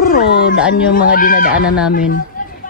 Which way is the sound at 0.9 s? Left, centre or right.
Left.